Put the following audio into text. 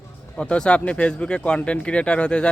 অথচ আপনি ফেসবুকে কন্টেন্ট ক্রিয়েটার হতে চান।